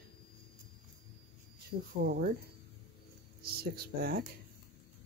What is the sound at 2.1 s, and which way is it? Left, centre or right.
Speech, right.